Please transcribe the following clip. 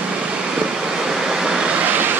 (no speech)